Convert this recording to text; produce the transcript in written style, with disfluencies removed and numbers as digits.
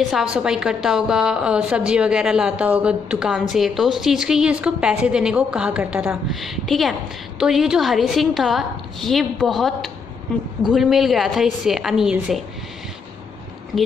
साफ़ सफाई करता होगा, सब्जी वगैरह लाता होगा दुकान से, तो उस चीज़ के ये इसको पैसे देने को कहा करता था, ठीक है। तो ये जो हरि सिंह था ये बहुत घुल मिल गया था इससे, अनिल से। ये।